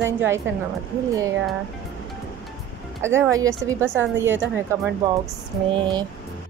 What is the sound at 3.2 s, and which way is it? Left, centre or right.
Speech, centre.